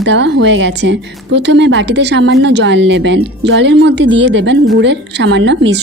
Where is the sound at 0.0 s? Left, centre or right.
Right.